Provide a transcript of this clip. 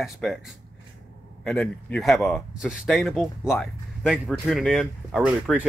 Aspects. And then you have a sustainable life. Thank you for tuning in. I really appreciate it.